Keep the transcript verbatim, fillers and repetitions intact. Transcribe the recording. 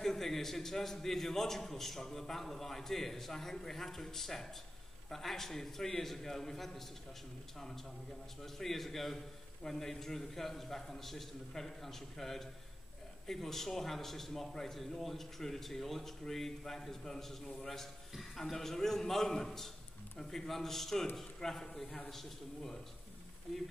Second thing is, in terms of the ideological struggle, the battle of ideas, I think we have to accept that actually three years ago, we've had this discussion time and time again, I suppose, three years ago when they drew the curtains back on the system, the credit crunch occurred, uh, people saw how the system operated in all its crudity, all its greed, bankers' bonuses and all the rest, and there was a real moment when people understood graphically how the system worked. And you